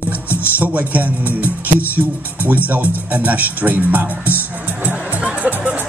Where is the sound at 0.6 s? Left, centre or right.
Right.